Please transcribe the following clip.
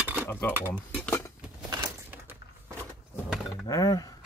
I've got one. In there.